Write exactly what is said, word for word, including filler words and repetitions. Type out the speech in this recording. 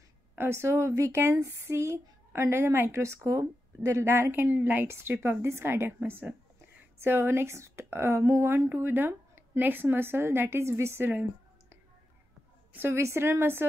Uh, so we can see under the microscope the dark and light strip of this cardiac muscle. So next, uh, move on to the next muscle, that is visceral. So visceral muscle.